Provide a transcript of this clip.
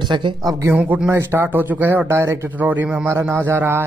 सके। अब गेहूं कुटना स्टार्ट हो चुका है और डायरेक्ट ट्रॉली में हमारा अनाज आ रहा है।